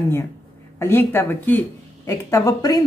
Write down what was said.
A linha que tava aqui é que tava prendendo.